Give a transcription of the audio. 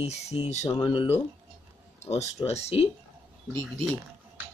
সমান হলো 88 ডিগ্রি।